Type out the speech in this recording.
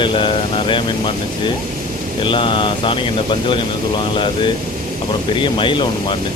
நிறையா மீன் மாட்டுனுச்சு. எல்லாம் சாணிகண்டை பஞ்சலகண்டை சொல்லுவாங்கள்ல அது. அப்புறம் பெரிய மயில் ஒன்று மாட்டுனுச்சு.